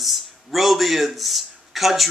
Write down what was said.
Romians, country.